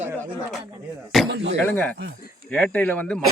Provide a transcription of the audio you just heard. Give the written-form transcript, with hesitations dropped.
கேளுங்க, பேட்டையில வந்து.